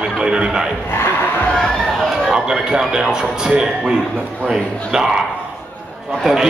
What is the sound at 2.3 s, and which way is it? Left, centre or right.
A man's voice, centre.